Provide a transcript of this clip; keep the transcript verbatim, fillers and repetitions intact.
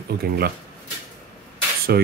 ஓகேங்களா? ஸோ.